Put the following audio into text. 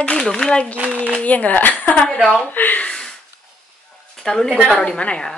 Lagi, Indomie lagi, ya nggak? Iya dong. Taruh nih, gue taruh di mana ya?